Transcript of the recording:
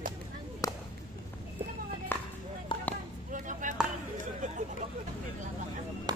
Kita mau ngadain.